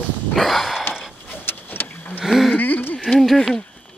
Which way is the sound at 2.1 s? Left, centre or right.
Centre.